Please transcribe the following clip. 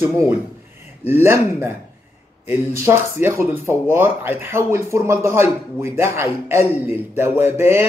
مول. لما الشخص ياخد الفوار هيتحول فورمالدهايد، وده هيقلل ذوبان.